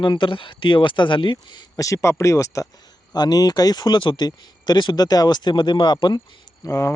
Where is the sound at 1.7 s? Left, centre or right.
Left.